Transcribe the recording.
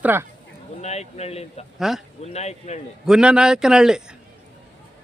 ಹತ್ರ. ಗುನ್ನಾಯಕನಹಳ್ಳಿ ಅಂತ. ಹಾಂ. ಗುನ್ನಾಯಕನಹಳ್ಳಿ. ಗುನ್ನನಾಯಕನಹಳ್ಳಿ.